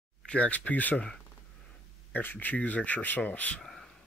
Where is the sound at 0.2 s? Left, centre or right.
Centre.